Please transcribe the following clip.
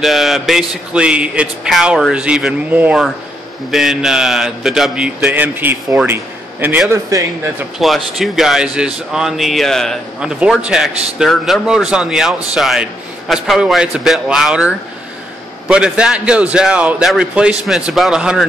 Basically, its power is even more than the MP40. And the other thing that's a plus too, guys, is on the Vortex, their motor's on the outside. That's probably why it's a bit louder. But if that goes out, that replacement's about